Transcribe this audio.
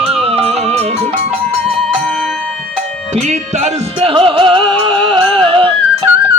পিতার স্নেহ।